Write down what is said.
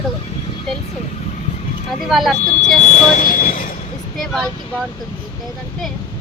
తెలుసు. అది వాళ్ళు అర్థం చేసుకొని ఇస్తే వాళ్ళకి బాగుంటుంది, లేదంటే.